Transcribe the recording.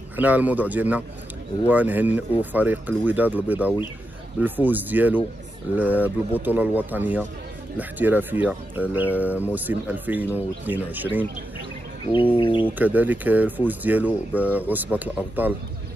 حنا الموضوع ديالنا هو نهنئوا فريق الوداد البيضاوي بالفوز ديالو بالبطولة الوطنية الاحترافية الموسم 2022، وكذلك الفوز ديالو بعصبة الأبطال.